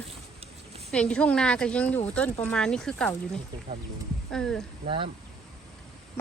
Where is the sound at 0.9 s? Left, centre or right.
Centre.